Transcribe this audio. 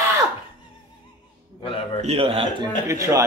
Whatever. You don't have to. Good try.